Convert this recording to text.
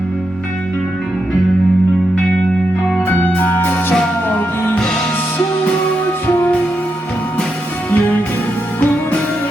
저기에서 엷은 구름.